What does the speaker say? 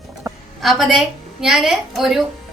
അപ്പൊ ദേ ഞാന് ഒരു